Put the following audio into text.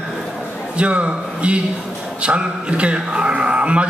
이 잘 이렇게 안 맞.